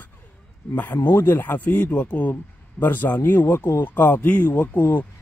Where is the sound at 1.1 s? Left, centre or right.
Left.